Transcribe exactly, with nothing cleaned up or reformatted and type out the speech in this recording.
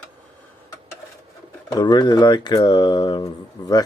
I really like uh, vacuum.